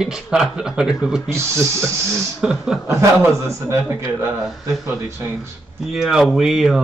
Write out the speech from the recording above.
Got utterly. That was a significant difficulty change. Yeah, we.